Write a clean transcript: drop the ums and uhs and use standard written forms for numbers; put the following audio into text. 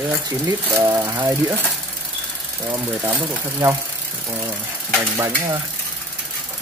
9 lít và 2 đĩa, có 18 tốc độ khác nhau, vành bánh.